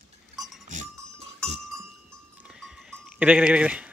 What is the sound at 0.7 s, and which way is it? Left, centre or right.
Goat, centre.